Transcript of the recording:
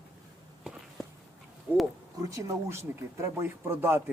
О, круті наушники, треба їх продати.